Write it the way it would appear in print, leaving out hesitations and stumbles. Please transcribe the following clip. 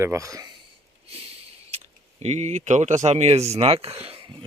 Drzewach. I to czasami jest znak,